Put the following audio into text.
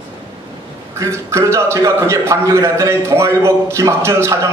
그러자 제가 거기에 반격을 했더니 동아일보 김학준 사장.